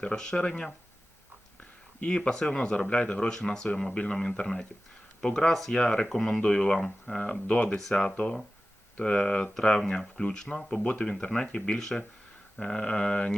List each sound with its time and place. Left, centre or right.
0.0 s speech: centre
2.0 s speech: centre
7.8 s speech: centre